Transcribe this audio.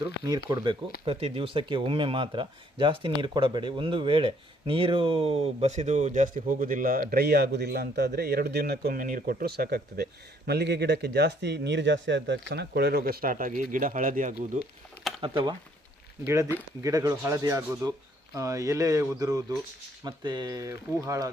ನೀರು ಕೊಡಬೇಕು. ಪ್ರತಿ ದಿವಸಕ್ಕೆ ಒಮ್ಮೆ ಮಾತ್ರ, ಜಾಸ್ತಿ ನೀರು ಕೊಡಬೇಡಿ. ಒಂದು ವೇಳೆ ನೀರು ಬಸಿದು ಜಾಸ್ತಿ ಹೋಗುವುದಿಲ್ಲ, ಡ್ರೈ ಆಗುವುದಿಲ್ಲ ಅಂತಾದರೆ 2 ದಿನಕ್ಕೊಮ್ಮೆ ನೀರು ಕೊಟ್ಟರು ಸಾಕಾಗ್ತದೆ. ಮಲ್ಲಿಗೆ ಗಿಡಕ್ಕೆ ಜಾಸ್ತಿ ನೀರು ಜಾಸ್ತಿ ಆದ ತಕ್ಷಣ ಕೊಳೆ ರೋಗ ಸ್ಟಾರ್ಟ್ ಆಗಿ ಗಿಡ ಹಳದಿ ಆಗುವುದು ಅಥವಾ ಗಿಡಗಳು ಹಳದಿ ಆಗುವುದು, ಎಲೆ ಉದುರುವುದು ಮತ್ತು ಹೂ ಹಾಳಾಗುವುದು.